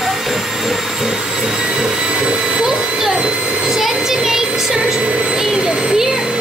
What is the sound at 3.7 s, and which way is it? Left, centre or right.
Music, centre.